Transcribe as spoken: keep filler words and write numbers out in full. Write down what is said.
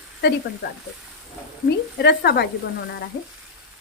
तरी पण चालते. मी रस्सा भाजी बनवणार आहे.